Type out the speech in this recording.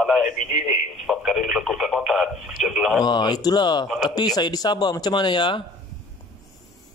IPD ni sebab perkara ini berlaku kat Kuantan. Macam tu lah. Wah, itulah. Tapi saya di Sabah macam mana ya?